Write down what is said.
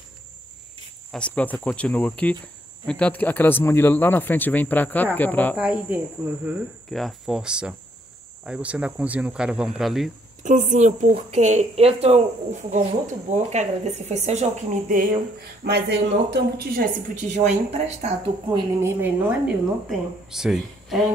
As plantas continuam aqui. No entanto, aquelas manilhas lá na frente vêm pra cá, porque é pra botar aí dentro. Uhum. Que é a força. Aí você ainda cozinha no carvão pra ali. Cozinho, porque eu tenho um fogão muito bom, que agradeço, que foi seu João que me deu, mas eu não tenho botijão. Esse botijão é emprestado, tô com ele mesmo, ele não é meu, não tenho. Sei. É.